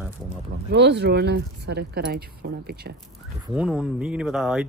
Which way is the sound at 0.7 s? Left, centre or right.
Right.